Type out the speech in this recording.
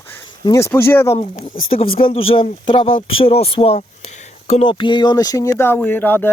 Nie spodziewam, z tego względu, że trawa przerosła konopie i one się nie dały radę.